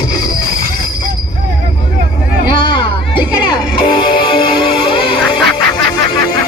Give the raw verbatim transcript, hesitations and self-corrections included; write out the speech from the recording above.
ఇక్కడ.